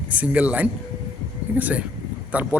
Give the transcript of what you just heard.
Single line, ঠিক আছে। তারপর।